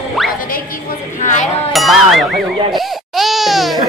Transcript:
เราจะได้กินคนสุดท้ายเลย จะบ้าเหรอเขายังแย่งกันอยู่เลย